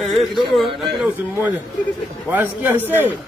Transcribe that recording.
Kidogo nakula usi mmoja. Wasikia sasa?